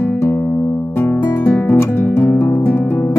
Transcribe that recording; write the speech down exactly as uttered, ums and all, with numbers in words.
(no speech)